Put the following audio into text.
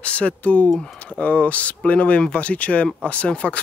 setu s plynovým vařičem a jsem fakt.